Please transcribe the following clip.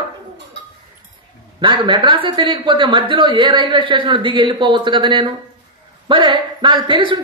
నాకు మెడ్రాసే తెలియకపోతే మధ్యలో ఏ రైల్వే స్టేషన్ దిగి వెళ్ళిపోవచ్చు కదా నేను. మరే నాకు తెలిసి.